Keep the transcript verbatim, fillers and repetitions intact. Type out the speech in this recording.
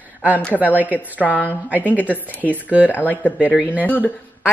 Um, because I like it strong. I think it just tastes good. I like the bitterness. Dude,